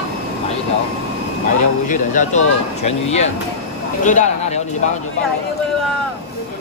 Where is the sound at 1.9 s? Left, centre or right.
Centre.